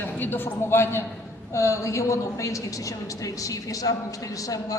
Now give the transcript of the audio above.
І до формування легіону українських січових стрільців. Я сам був стрільцем.